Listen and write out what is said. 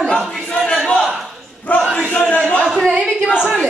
Ætlið þið að yfirgefa salinn?